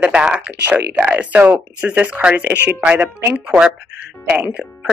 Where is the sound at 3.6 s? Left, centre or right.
Centre.